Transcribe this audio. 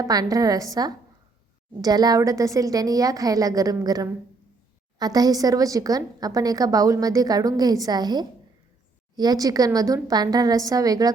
पांढरा रस्सा. ज्याला आवडत असेल त्याने या खायला गरम गरम. आता हे सर्व चिकन आपण एका बाउलमध्ये काढून घ्यायचं आहे. या चिकनमधून पांढरा रस्सा वेगळा.